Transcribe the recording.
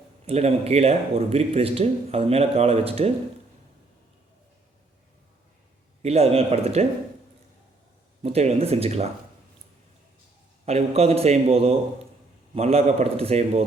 இல்லை நம்ம கீழே ஒரு விரிப்பு வச்சுட்டு அது மேலே காலை வச்சுட்டு இல்லை அது மேலே படுத்துட்டு முத்திரைகள் வந்து செஞ்சுக்கலாம். அப்படி உட்காந்துட்டு செய்யும்போதோ மல்லாக்க படுத்துட்டு செய்யும்போதோ.